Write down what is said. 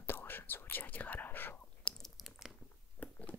Должен звучать хорошо.